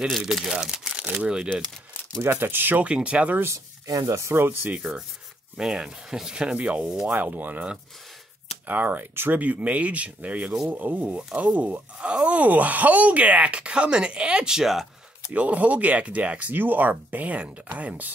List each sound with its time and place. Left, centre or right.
0.2 s speech: centre
2.2 s speech: right
2.8 s speech: right
4.3 s speech: right
5.6 s speech: centre
7.1 s speech: right
8.6 s speech: right
9.4 s speech: right; by 14.9 s centre
15.3 s speech: right